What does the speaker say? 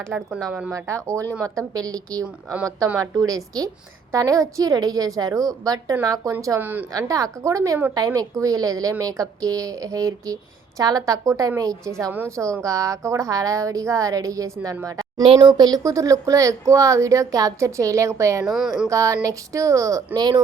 మాట్లాడుకున్నాం అనమాట. ఓన్లీ మొత్తం పెళ్ళికి మొత్తం ఆ 2 డేస్కి తనే వచ్చి రెడీ చేశారు. బట్ నాకు కొంచెం అంటే అక్క కూడా మేము టైం ఎక్కువ ఇవ్వలేదులే మేకప్కి, హెయిర్కి చాలా తక్కువ టైమే ఇచ్చేసాము. సో ఇంకా అక్క కూడా హడావిడిగా రెడీ చేసింది అనమాట. నేను పెళ్లి కూతురు లుక్లో ఎక్కువ వీడియో క్యాప్చర్ చేయలేకపోయాను. ఇంకా నెక్స్ట్ నేను.